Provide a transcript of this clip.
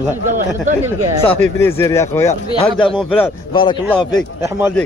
Ça fait plaisir يا خويا، هكذا mon frère، بارك الله فيك، يرحم والديك.